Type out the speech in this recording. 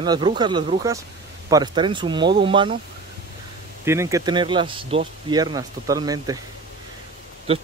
Las brujas, para estar en su modo humano, tienen que tener las dos piernas totalmente. Entonces,